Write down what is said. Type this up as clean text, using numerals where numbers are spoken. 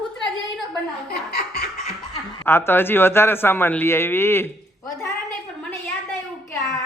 કૂતરા જેવી ન બનાવતા. આ તો હજી વધારે સામાન લઈ આવી. વધારે નહીં, પણ મને યાદ આવ્યું કે આ.